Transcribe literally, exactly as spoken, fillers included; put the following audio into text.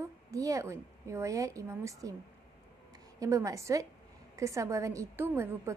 diya'un. Riwayat Imam Muslim. Yang bermaksud, kesabaran itu merupakan